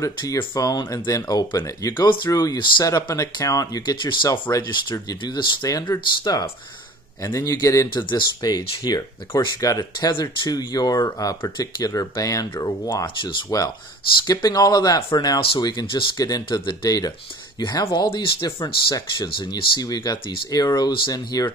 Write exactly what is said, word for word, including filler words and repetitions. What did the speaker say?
It to your phone and then open it. You go through, you set up an account, you get yourself registered, you do the standard stuff, and then you get into this page here. Of course, you got to tether to your uh, particular band or watch as well. Skipping all of that for now so we can just get into the data. You have all these different sections, and you see we've got these arrows in here.